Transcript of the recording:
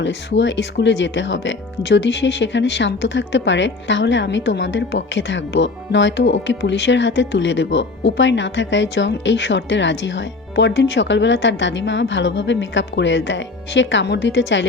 সুয়া স্কুলে যেতে হবে, যদি সে সেখানে শান্ত থাকতে পারে তাহলে আমি তোমাদের পক্ষে থাকব, নয়তো ওকে পুলিশের হাতে তুলে দেব। উপায় না থাকায় জং এই শর্তে রাজি হয়। পরদিন সকালবেলা তার দাদিমা ভালোভাবে মেকআপ করে দেয়। সে কামড় দিতে চাইলে।